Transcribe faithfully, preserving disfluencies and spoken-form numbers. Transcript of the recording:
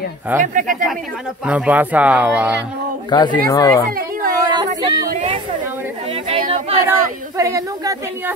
¿Ah? Siempre que terminaba. No pasaba. Casi no. Pero, pero yo nunca he tenido.